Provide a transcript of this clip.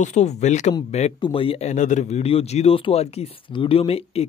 दोस्तों welcome back to my another video। जी दोस्तों, आज की इस वीडियो में एक